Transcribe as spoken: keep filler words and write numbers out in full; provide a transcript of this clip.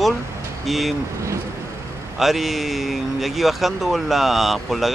Y, Ari, y aquí bajando por la, por la